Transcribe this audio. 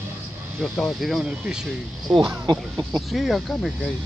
Yo estaba tirado en el piso y... Sí, acá me caí.